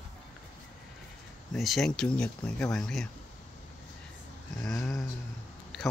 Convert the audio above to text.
Này sáng chủ nhật này các bạn thấy không?